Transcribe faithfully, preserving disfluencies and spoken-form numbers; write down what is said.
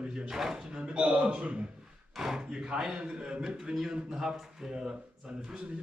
Wir hier einen Schreibtisch in der Mitte haben Oh, Entschuldigung. Und ihr keinen äh, Mittrainierenden habt, der seine Füße nicht